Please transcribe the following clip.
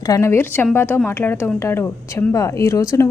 రణవీర్ చంబాతో మాట్లాడుతూ ఉంటాడు. చంబా, ఈ రోజు నువ్వు